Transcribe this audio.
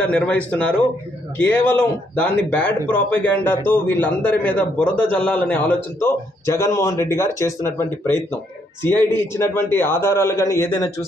నిర్వహిస్తున్నారు. కేవలం దాన్ని బ్యాడ్ ప్రాపగాండాతో వీళ్ళందరి మీద బురద జల్లాలనే ఆలోచనతో జగన్మోహన్ రెడ్డి గారు చేస్తున్నటువంటి ప్రయత్నం. సిఐడి ఇచ్చినటువంటి ఆధారాలు కానీ ఏదైనా చూస్తే.